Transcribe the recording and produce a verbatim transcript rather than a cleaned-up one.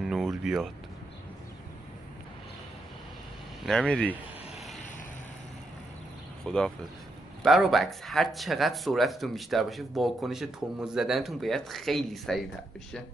نور بیاد. نمیری؟ خداحافظ. برعکس، هر چقدر سرعتتون بیشتر باشه، واکنش ترمز زدنتون باید خیلی سریع‌تر بشه.